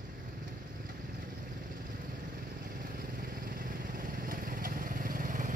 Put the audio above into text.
(no speech)